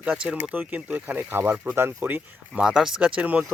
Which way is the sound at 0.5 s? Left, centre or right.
Right.